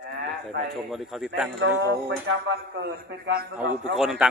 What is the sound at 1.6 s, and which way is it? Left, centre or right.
A man's voice, right.